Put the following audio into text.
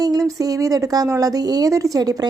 എങ്കിലും സേവ് ചെയ്തെടുക്കുക എന്നുള്ളത് ഏതൊരു ചെടി.